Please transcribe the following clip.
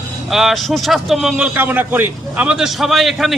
সুস্বাস্থ্য মঙ্গল কামনা করি। আমাদের সবাই এখানে।